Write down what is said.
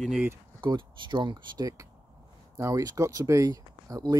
You need a good strong stick. Now it's got to be at least